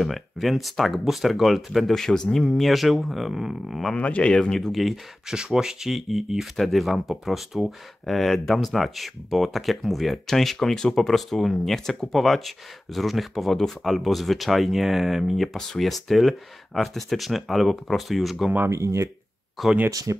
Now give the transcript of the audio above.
Więc tak, Booster Gold, będę się z nim mierzył, mam nadzieję, w niedługiej przyszłości i wtedy wam po prostu dam znać, bo tak jak mówię, część komiksów po prostu nie chcę kupować z różnych powodów, albo zwyczajnie mi nie pasuje styl artystyczny, albo po prostu już go mam i niekoniecznie.